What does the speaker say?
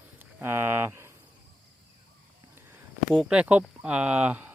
ปลูกได้ครบ